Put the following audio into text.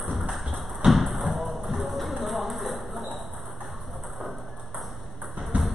이거 넘어왔는데.